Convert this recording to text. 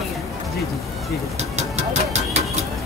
जी जी ठीक है।